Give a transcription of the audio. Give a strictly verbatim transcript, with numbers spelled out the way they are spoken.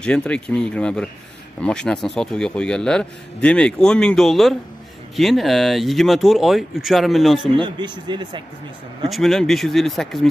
Gentra ikki ming yigirma bir mashinasini sotuvga qo'yganlar. Demak, o'n ming dollar, keyin yigirma to'rt oy uch yarim million so'mdan besh yuz ellik sakkiz ming so'mdan. uch million besh yuz ellik sakkiz ming.